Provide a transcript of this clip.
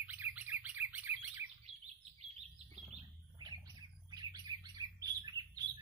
(no speech)